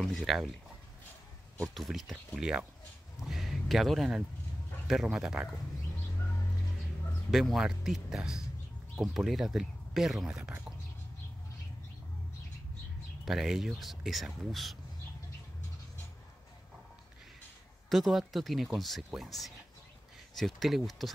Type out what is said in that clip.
Miserables, ortubristas culiados, que adoran al perro Matapaco. Vemos a artistas con poleras del perro Matapaco. Para ellos es abuso. Todo acto tiene consecuencias. Si a usted le gustó